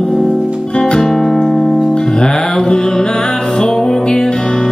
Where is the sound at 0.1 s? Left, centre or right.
Centre.